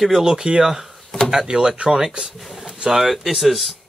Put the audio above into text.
Give you a look here at the electronics. So this is